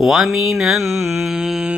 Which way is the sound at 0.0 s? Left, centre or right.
Centre.